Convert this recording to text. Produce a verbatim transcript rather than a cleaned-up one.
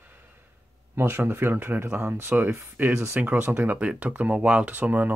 monster on the field and return it to the hand. So if it is a synchro, something that they took them a while to summon.